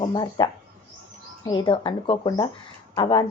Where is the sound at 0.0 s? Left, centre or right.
Centre.